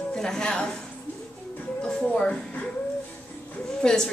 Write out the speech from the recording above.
Than I have before for this.